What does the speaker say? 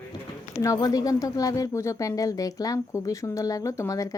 নবদিগন্ত ক্লাবের পুজো প্যান্ডেল দেখলাম, খুবই সুন্দর লাগলো। তোমাদের।